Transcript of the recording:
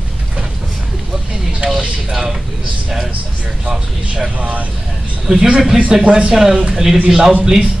What can you tell us about the status of your talks with Chevron and Could you repeat the question a little bit loud, please?